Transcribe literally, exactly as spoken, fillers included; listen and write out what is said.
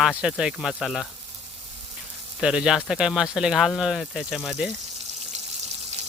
माशाचा एक मसाला. तर जास्त काही मसाले घालणार नाही त्याच्यामध्ये.